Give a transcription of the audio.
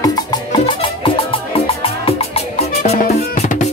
(no speech)